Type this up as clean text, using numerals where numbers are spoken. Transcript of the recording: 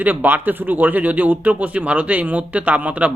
বাড়তে শুরু করেছে, যদিও উত্তর পশ্চিম ভারতে এই মুহূর্তে তাপমাত্রা।